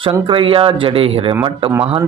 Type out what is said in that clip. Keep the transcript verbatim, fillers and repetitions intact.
Shankaraiah Jade Hiremath, Mahanta.